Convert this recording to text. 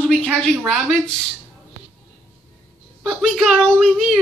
To be catching rabbits? But we got all we needed.